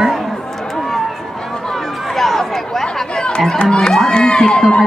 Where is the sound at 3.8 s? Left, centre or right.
Centre.